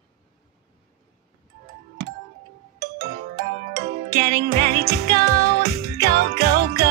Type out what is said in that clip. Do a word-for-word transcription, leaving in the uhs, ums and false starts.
Getting ready to go, go, go, go.